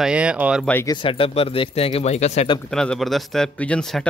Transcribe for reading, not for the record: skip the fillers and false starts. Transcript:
आए हैं और भाई के सेटअप पर देखते हैं कि भाई का सेटअप कितना ज़बरदस्त है। Pigeon setup.